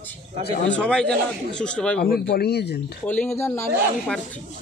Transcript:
সবাই যেন সুষ্ঠুভাবে। আপনি polling agent? Polling agent না, আমি প্রার্থী।